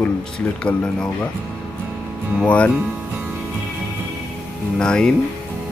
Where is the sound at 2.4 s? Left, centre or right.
Centre.